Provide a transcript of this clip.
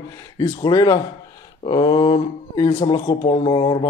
iz kolena, in sem lahko pol normalno.